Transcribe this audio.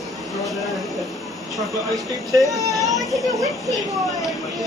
You want a chocolate ice cream too? I wanted a whippy one.